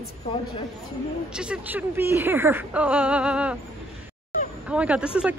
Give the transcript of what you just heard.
Project, you know? Just it shouldn't be here. Oh my god, this is like